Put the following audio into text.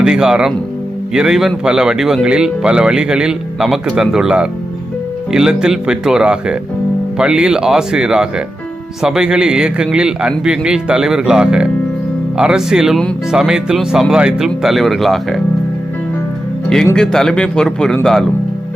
அதிகாரம் இறைவன் பல வடிவங்களில் பல வழிகளில் நமக்கு தந்துள்ளார். இல்லத்தில் பெற்றோராக, பள்ளியில் ஆசிரியராக, சபைகளில் இயக்கங்களில் அன்பியங்களில் தலைவர்களாக, அரசியலிலும் சமயத்திலும் சமுதாயத்திலும் தலைவர்களாக, எங்கு தலைமை பொறுப்பு இருந்தாலும்